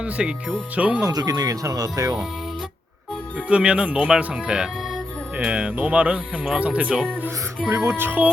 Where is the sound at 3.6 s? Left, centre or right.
Centre.